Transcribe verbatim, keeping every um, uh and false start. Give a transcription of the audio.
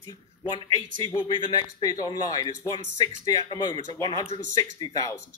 one eighty will be the next bid online. It's one sixty at the moment at one hundred sixty thousand.